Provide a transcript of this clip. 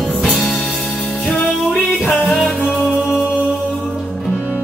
겨울이 가고.